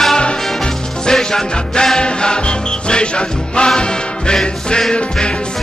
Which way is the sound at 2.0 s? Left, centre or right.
Left.